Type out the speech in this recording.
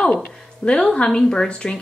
Little hummingbirds drink